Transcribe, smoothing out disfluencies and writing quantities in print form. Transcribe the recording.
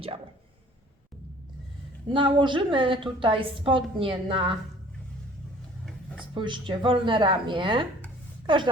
Działo. Nałożymy tutaj spodnie na, spójrzcie, wolne ramię. Każda